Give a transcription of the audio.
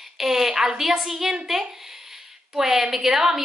Al día siguiente, pues me quedaba mi